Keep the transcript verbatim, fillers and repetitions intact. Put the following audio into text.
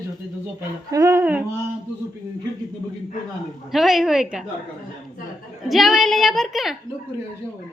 होते इथं झोपायला. हो. निवांत झोपीन, खिडकीतनं बघीन कोण आले. होय होय का? जेवायला या बर का. लवकर या जेवायला.